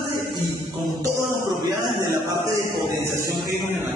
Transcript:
Y con todas las propiedades de la parte de potenciación que vimos en la